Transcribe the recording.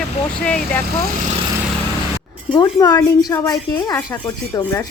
বসেই দেখো। Good morning সবাইকে, আশা করছি তোমরা।